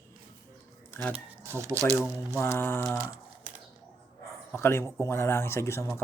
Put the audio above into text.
At huwag po kayong makalimot pong manalangin sa Diyos ang mga.